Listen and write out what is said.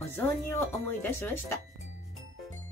お雑煮を思い出しました。